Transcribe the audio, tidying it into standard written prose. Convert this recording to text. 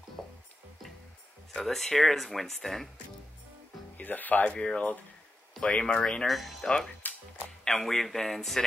So this here is Winston. He's a 5-year-old Weimaraner dog, and we've been sitting